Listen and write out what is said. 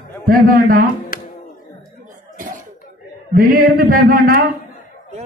பேச வேண்டாம், வெளியே இருந்து பேச வேண்டாம்.